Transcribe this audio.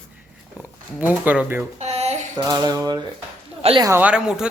હું કરો બેવ? તાળે હવારે, અલે હવારે મોટો.